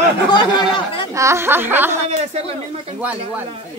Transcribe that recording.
El reto debe de ser la misma cantidad. Igual, igual.